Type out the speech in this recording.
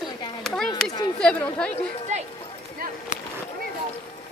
I ran 16.7 on tank. Stay. No. Come here, dog.